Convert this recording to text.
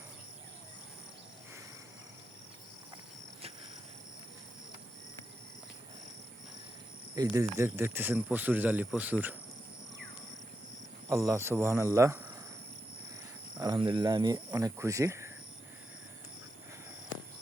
এই দেখতেছেন প্রচুর জালি, প্রচুর। আল্লাহ সুবহান আল্লাহ, আলহামদুলিল্লাহ আমি অনেক খুশি।